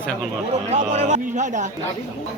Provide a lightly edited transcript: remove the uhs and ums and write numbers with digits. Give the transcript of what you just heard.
এখন বর্তমান। বিষয়টা।